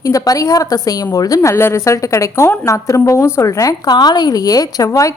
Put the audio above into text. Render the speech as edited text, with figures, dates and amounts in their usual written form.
இந்த பரிகாரத்தை செய்யும் பொழுது நல்ல ரிசல்ட் கிடைக்கும். நான் திரும்பவும் சொல்கிறேன், காலையிலேயே செவ்வாய்.